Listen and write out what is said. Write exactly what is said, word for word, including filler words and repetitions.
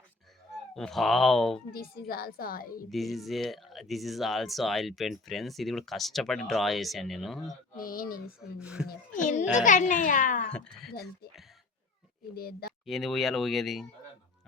Wow. This is also oil. This is this is also oil paint, friends. ఇది కూడా కష్టపడి draw చేశాను నేను. నేను వేసింది. ఎందుకన్నయ్య? అంతే, ఇది వేద్దాం. ఏంది ఉయ్యాల ఊగేది?